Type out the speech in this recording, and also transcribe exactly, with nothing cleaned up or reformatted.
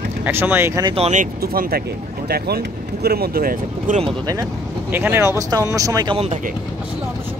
এক সময় এখানে তো অনেক তুফান থাকে, কিন্তু এখন পুকুরের মধ্যে হয়ে আছে, পুকুরের মতো, তাই না? এখানের অবস্থা অন্য সময় কেমন থাকে? আসলে অন্য সময়।